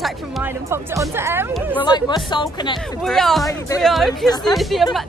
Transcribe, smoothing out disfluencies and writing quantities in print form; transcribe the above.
From mine and popped it onto Em's. We're soul connected. We are, because the